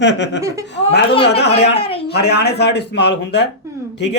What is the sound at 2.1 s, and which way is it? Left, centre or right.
Speech, left.